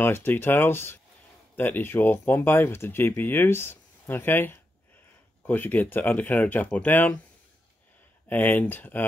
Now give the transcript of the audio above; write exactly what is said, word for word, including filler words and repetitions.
Nice details. That is your bomb bay with the G B Us. Okay. Of course, you get the undercarriage up or down, and uh,